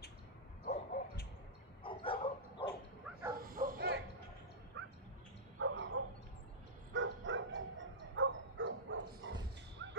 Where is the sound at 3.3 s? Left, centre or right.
Right.